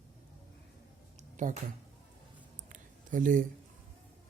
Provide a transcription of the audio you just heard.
টাকা। তাহলে।